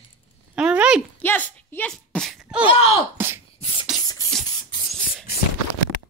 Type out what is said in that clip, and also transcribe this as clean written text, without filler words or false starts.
All right. Yes. Yes. Oh. No!